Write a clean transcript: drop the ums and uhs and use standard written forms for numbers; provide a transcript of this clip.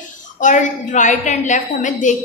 और right and left हमें देख।